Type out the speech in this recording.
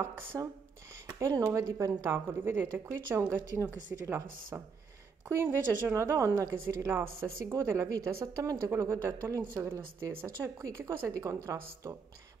E il 9 di pentacoli. Vedete, qui c'è un gattino che si rilassa. Qui invece c'è una donna che si rilassa, si gode la vita, esattamente quello che ho detto all'inizio della stesa. Cioè qui che cosa è di contrasto?